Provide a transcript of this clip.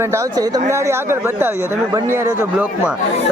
આવશે એ તમને આડી આગળ બતાવીએ, તમે બન્યા રહેજો બ્લોકમાં.